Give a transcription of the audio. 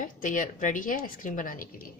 तैयार रेडी है आइसक्रीम बनाने के लिए।